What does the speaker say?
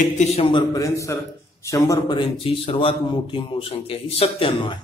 1 ते 100 पर्यंत, 100 पर्यंतची सर्वात मोठी मूळ संख्या ही 97 आहे.